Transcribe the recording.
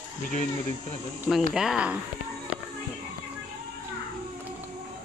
Videoin mo din sila. Dali. Mangga.